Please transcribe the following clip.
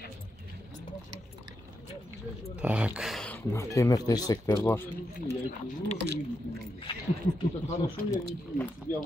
Так, мына темир терсектер бар. Это хорошо, я не пью. Я.